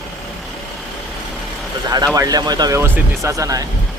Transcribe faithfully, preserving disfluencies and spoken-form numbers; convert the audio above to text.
आता झाडा वाढल्यामुळे तर व्यवस्थित दिसायचा नाही.